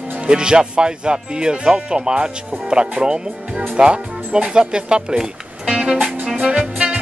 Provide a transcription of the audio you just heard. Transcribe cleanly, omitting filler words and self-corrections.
Ele já faz a bias automático para cromo, tá? Vamos apertar play.